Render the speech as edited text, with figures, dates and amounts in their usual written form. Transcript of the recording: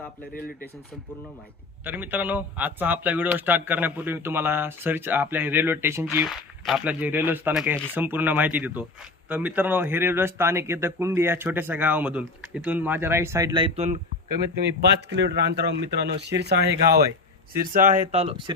आपल्या railway station संपूर्ण माहिती. तर मित्रांनो, आजचा आपला व्हिडिओ स्टार्ट करण्यापूर्वी मी तुम्हाला सर्च आपल्या रेल्वे स्टेशनची, आपल्या जे रेल्वे स्थानक आहे याची संपूर्ण माहिती देतो. तर मित्रांनो, हे रेल्वे स्थानक येतं कुंडी या छोट्याशा गावामधून. इथून माझ्या राईट साईडला इथून कमीत कमी 5 किलोमीटर अंतरावर मित्रांनो सिरसा हे गाव आहे. सिरसा हे.